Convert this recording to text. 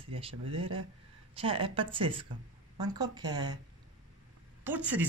Si riesce a vedere? Cioè, è pazzesco. Bangkok è puzza di.